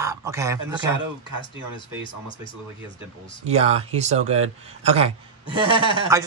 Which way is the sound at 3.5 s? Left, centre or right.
Centre.